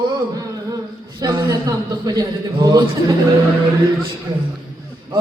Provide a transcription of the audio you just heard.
Ага. Ще мене там до холєри не було. Ох ти, Марічка.